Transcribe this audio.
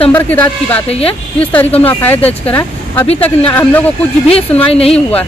दिसंबर की रात की बात है ये, 30 तारीख को हम FIR दर्ज कराए, अभी तक हम लोग को कुछ भी सुनवाई नहीं हुआ।